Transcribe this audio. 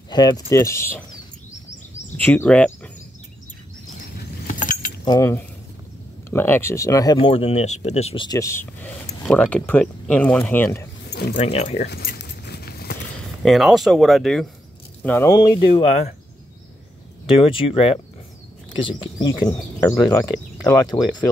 Have this jute wrap on my axes, and I have more than this, but this was just what I could put in one hand and bring out here. And also what I do, not only do I do a jute wrap, because I really like it. I like the way it feels.